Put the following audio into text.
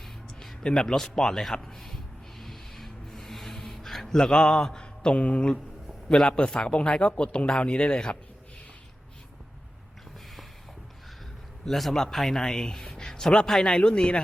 เป็นแบบรถสปอร์ตเลยครับ แล้วก็ตรง เวลาเปิดฝากระโปรงท้ายก็กดตรงดาวนี้ได้เลยครับ และสำหรับภายในรุ่นนี้นะ